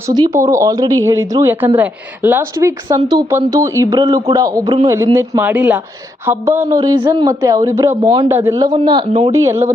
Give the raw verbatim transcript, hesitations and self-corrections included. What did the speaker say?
ಸುದೀಪ್ ಅವರು ಆಲ್ರೆಡಿ ಹೇಳಿದ್ರು. ಯಾಕಂದ್ರೆ ಲಾಸ್ಟ್ ವೀಕ್ ಸಂತು ಪಂತು ಇಬ್ಬರಲ್ಲೂ ಕೂಡ ಒಬ್ರನ್ನು ಎಲಿಮಿನೇಟ್ ಮಾಡಿಲ್ಲ. ಹಬ್ಬ ಅನ್ನೋ ರೀಸನ್ ಮತ್ತೆ ಅವರಿಬ್ಬರ ಬಾಂಡ್ ಅದೆಲ್ಲವನ್ನ ನೋಡಿ ಎಲ್ಲವನ್ನ.